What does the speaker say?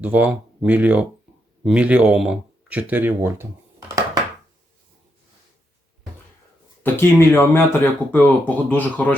2 міліома, 4 вольта. Такий міліометр я купив по дуже хорошій.